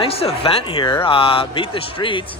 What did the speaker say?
Nice event here, Beat the Streets.